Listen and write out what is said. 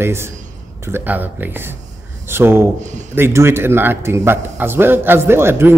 Place to the other place. So they do it in acting, but as well as they were doing.